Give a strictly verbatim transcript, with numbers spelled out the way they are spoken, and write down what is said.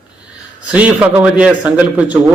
ശ്രീ ഭഗവതിയെ സങ്കല്പിച്ച്.